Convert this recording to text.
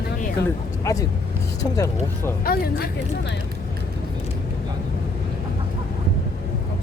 근데 아직 시청자는 없어요. 아, 괜찮아요.